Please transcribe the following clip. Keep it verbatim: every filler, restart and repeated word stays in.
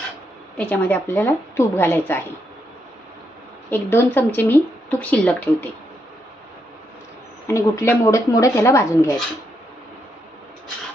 त्याच्यामध्ये आपल्याला तूप घालायचं आहे. एक दोन चमचे मी तूप शिल्लक ठेवते आणि गुठल्या मोडत मोडत याला भाजून घ्यायचं.